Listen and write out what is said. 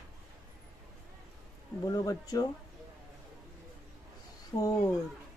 बोलो बच्चों, 4।